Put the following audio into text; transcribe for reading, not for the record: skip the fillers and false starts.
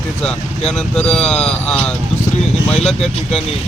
त्यानंतर दुसरी महिला त्या ठिकाणी.